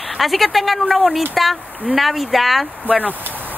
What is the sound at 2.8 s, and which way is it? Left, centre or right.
Speech, right.